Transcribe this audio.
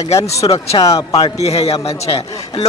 गण सुरक्षा पार्टी है या मंच है।